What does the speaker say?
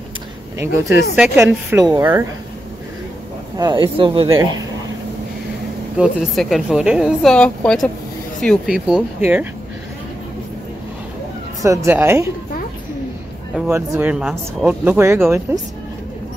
And then go to the second floor. It's over there. Go to the second floor. There's quite a few people here today. Everyone's wearing masks. Oh, look where you're going, please.